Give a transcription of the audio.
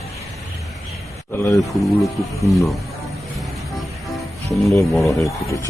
কালারের ফুলগুলো খুব সুন্দর সুন্দর বড় হয়ে ফুটেছে।